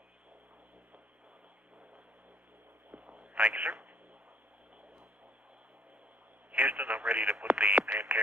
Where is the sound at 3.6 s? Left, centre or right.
Centre.